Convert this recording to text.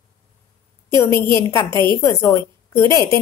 Tiêu Minh Hiên cảm thấy vừa rồi cứ để tên.